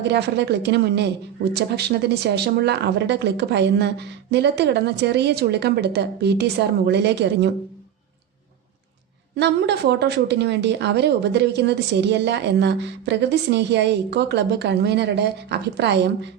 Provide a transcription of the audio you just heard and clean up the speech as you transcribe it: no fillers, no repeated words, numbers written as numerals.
ഫോട്ടോഗ്രാഫറുടെ ക്ലിക്കിന് മുന്നേ ഉച്ചഭക്ഷണത്തിന് ശേഷമുള്ള അവരുടെ ക്ലിക്ക് ഭയന്ന് നിലത്ത് കിടന്ന ചെറിയ ചുള്ളിക്കമ്പെടുത്ത് PT sir മുകളിലേക്ക് എറിഞ്ഞു. നമ്മുടെ ഫോട്ടോഷൂട്ടിനു വേണ്ടി അവരെ ഉപദ്രവിക്കുന്നത് ശരിയല്ല എന്ന പ്രകൃതി സ്നേഹിയായ ഇക്കോ ക്ലബ്ബ് കൺവീനറുടെ അഭിപ്രായം.